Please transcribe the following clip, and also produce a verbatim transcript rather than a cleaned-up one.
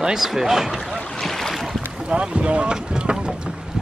Nice fish. Tom's going.